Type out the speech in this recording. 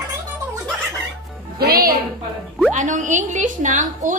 Game! Anong English ng